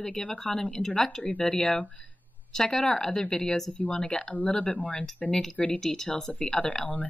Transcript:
The GIVeconomy introductory video. Check out our other videos if you want to get a little bit more into the nitty-gritty details of the other elements.